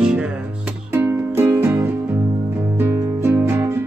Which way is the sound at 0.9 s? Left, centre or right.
Right.